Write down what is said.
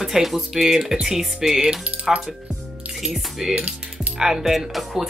A tablespoon, a teaspoon, half a teaspoon, and then a quarter.